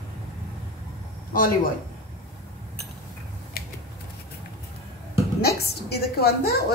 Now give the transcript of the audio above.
Olive oil. Next இதுக்கு வந்து